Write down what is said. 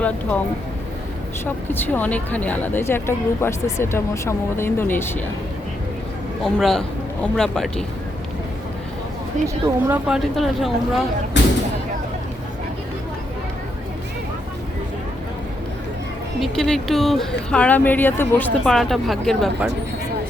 ঢং সব কিছু অনেকখানি আলাদা। এই যে একটা গ্রুপ আসতেছে, এটা আমার সম্ভবত ইন্দোনেশিয়া, ওমরা ওমরা পার্টি। শুধু ওমরা পার্টি তো না, এটা ওমরা। বিকেলে একটু হারাম এরিয়াতে বসতে পারাটা ভাগ্যের ব্যাপার।